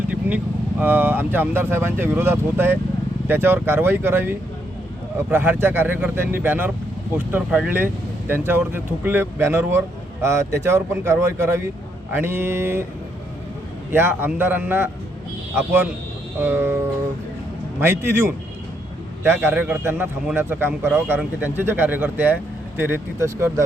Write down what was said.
टिप्पणी आमच्या आमदार साहेबांच्या विरोधात होत आहे, त्याच्यावर कारवाई करावी. प्रहारच्या कार्यकर्त्यांनी बॅनर पोस्टर फाडले, त्यांच्यावर जे थुकले बॅनरवर, त्याच्यावर पण कारवाई करावी. आणि या आमदारांना आपण माहिती देऊन त्या कार्यकर्त्यांना थांबवण्याचं काम करावं, कारण की त्यांचे जे कार्यकर्ते आहे ते रेती तस्कर.